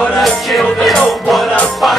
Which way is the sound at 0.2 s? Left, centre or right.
Centre.